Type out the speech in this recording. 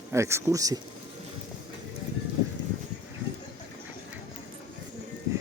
Екскурсій.